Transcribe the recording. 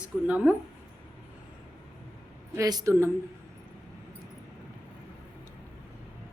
వేసుకుందాము, వేస్తున్నాం.